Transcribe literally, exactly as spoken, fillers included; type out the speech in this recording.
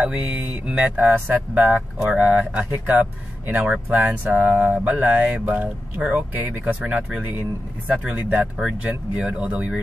We met a setback or a, a hiccup in our plans sa balay, but we're okay because we're not really in it's not really that urgent gyud, although we.